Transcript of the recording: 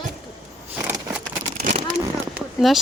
Наш.